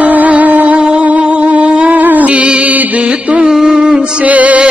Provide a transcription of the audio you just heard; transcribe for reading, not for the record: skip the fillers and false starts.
तुमसे।